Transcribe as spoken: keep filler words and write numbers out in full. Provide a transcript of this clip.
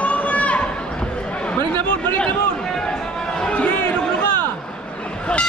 Balik na ball, balik na ball. Sige, lugluga.